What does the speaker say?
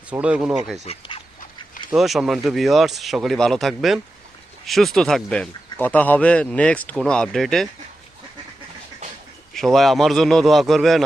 ছোটো এগুলোও খাইছে। তো সম্মানিত ভিউয়ার্স, সকলেই ভালো থাকবেন, সুস্থ থাকবেন। কথা হবে নেক্সট কোনো আপডেটে। সবাই আমার জন্য দোয়া করবেন।